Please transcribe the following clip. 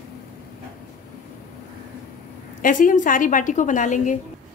ऐसे ही हम सारी बाटी को बना लेंगे।